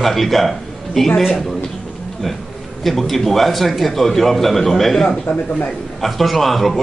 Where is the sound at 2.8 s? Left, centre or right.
Centre.